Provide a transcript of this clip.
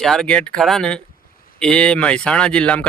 ચાર ગેટ ખરા ને એ મહેસાણા જિલ્લામાં.